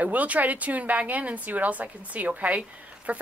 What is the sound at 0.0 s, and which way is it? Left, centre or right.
Speech, right.